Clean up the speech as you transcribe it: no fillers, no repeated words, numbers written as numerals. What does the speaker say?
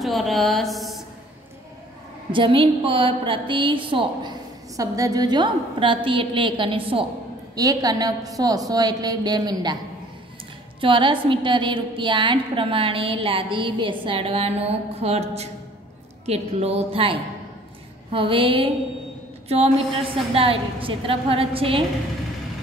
ચોરસ જમીન પર પ્રતિ 100, શબ્દ જોજો, પ્રતિ એટલે એક અને 100, એક અને 100, 100 એટલે બે મીંડા, ચોરસ મીટરે રૂપિયા 8 પ્રમાણે લાદી બેસાડવાનો ખર્ચ કેટલો થાય? હવે 100 મીટર શબ્દ આવે એટલે ક્ષેત્રફળ જ છે.